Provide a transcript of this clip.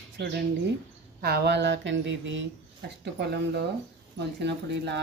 చూడండి, ఆవాలాకండి ఇది. ఫస్ట్ పొలంలో మొలిచినప్పుడు ఇలా.